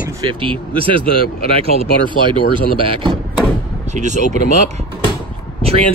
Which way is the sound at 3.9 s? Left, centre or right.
Right.